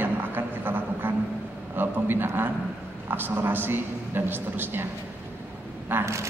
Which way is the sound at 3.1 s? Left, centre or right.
Right.